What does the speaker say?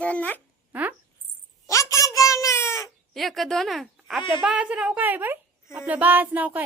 हा, एक दोन. आपल्या बाळाचं नाव काय आहे बाई? आपल्या बाळाचं नाव काय?